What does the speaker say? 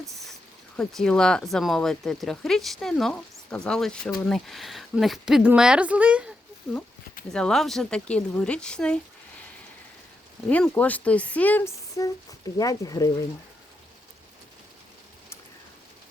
Хотіла замовити трьохрічний, але сказали, що вони в них підмерзли. Ну, взяла вже такий дворічний. Він коштує 75 гривень.